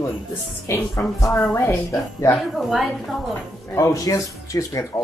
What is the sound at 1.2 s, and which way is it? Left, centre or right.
A woman's voice, left.